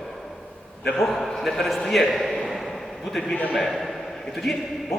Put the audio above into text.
Де Бог не перестає бути біля мене. І тоді Бог.